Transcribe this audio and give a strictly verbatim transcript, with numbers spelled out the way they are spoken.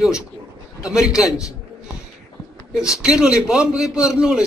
Льошку, американців. Скинули бомби і повернулися.